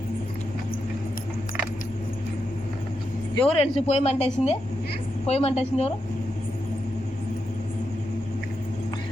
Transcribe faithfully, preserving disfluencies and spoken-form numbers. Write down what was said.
ఎవరు ఎడిసి పొయ్యి మంటేసింది? పొయ్యి మంటేసింది ఎవరు?